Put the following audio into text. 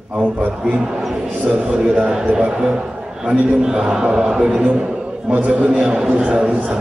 हांव पातकी सर पदवेदार देवाक आनी तुमकां बाबा भयणीनो म्हजो गुन्यांव उचारून.